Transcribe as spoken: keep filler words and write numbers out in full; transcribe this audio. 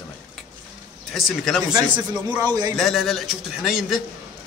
الزمالك. تحس ان كلامه سر. بيفلسف الأمور قوي. لا لا لا لا، شفت الحنين ده؟